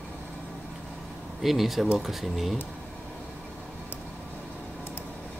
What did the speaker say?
Ini saya bawa ke sini.